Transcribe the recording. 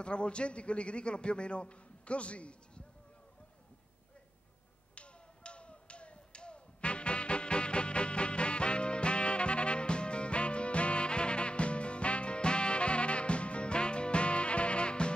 Travolgenti, quelli che dicono più o meno così.